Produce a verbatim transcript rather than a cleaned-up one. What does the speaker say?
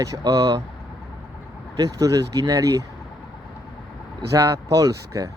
O tych, którzy zginęli za Polskę.